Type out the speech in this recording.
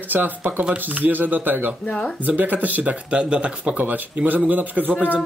Trzeba wpakować zwierzę do tego. No. Zombiaka też się da tak wpakować. I możemy go na przykład złapać.